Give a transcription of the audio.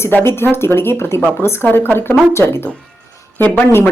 ವಿದ್ಯಾರ್ಥಿಗಳಿಗೆ ಪ್ರತಿಭಾ ಪುರಸ್ಕಾರ ಕಾರ್ಯಕ್ರಮ ಜರುಗಿತು. ಹೆಬ್ಬಣ್ಣಿ.